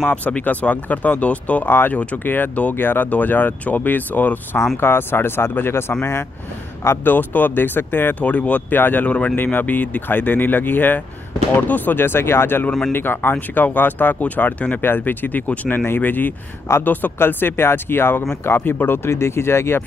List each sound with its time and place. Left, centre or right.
0.1 s speech: left
1.7 s speech: left
7.1 s speech: left